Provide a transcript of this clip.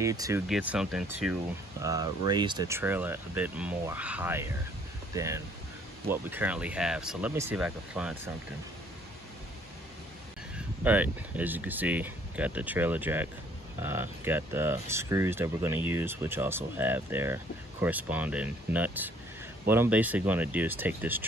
Need to get something to raise the trailer a bit more higher than what we currently have. So let me see if I can find something. All right, as you can see, got the trailer jack, got the screws that we're going to use, which also have their corresponding nuts. What I'm basically going to do is take this